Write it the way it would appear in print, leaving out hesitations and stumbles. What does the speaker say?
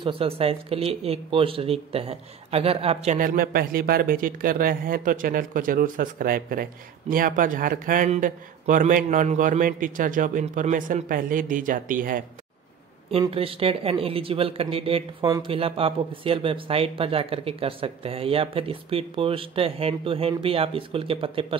Social science के लिए एक पोस्ट रिक्त है। अगर आप चैनल में पहली बार विजिट कर रहे हैं तो चैनल को जरूर सब्सक्राइब करें। यहाँ पर Jharkhand government non government teacher job information पहले दी जाती है। Interested and eligible candidate form fill up आप ऑफिशियल वेबसाइट पर जाकर के कर सकते हैं या फिर speed post hand to hand भी आप स्कूल के पते पर।